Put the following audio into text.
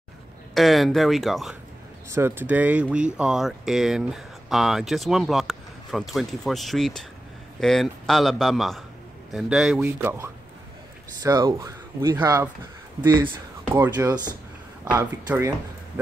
And there we go. So today we are in just one block from 24th Street in Alabama. And there we go. So we have this gorgeous Victorian.